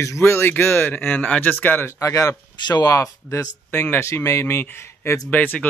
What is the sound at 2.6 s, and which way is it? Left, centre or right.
Speech, left.